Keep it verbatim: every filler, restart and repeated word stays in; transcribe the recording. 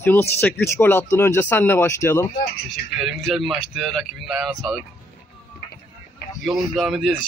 Yunus Çiçek üç gol attın. Önce senle başlayalım. Teşekkür ederim. Güzel bir maçtı. Rakibin de ayağına sağlık. Yolumuza devam edeceğiz.